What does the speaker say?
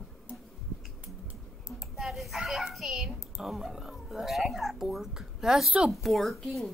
That is 15. Oh my god, that's so bork. That's so borking.